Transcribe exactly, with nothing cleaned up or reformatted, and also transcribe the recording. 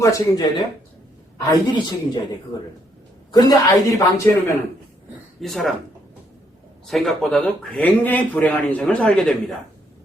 누가 책임져야 돼요? 아이들이 책임져야 돼, 그거를. 그런데 아이들이 방치해 놓으면은 이 사람 생각보다도 굉장히 불행한 인생을 살게 됩니다.